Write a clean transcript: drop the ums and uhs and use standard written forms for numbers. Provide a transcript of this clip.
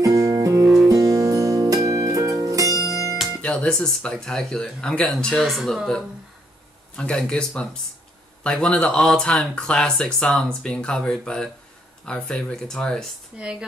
Yo, this is spectacular. I'm getting chills a little bit. I'm getting goosebumps. Like one of the all-time classic songs being covered by our favorite guitarist. Yeah,